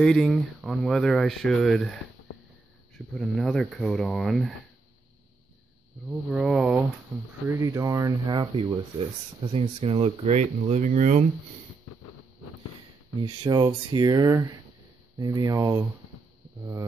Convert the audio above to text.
Debating on whether I should put another coat on. But overall, I'm pretty darn happy with this. I think it's going to look great in the living room. These shelves here, maybe I'll